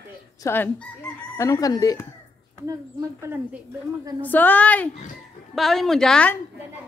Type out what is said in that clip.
Saan? Anong kandi? Magpalandi. Magano. Soy! Bawin mo dyan?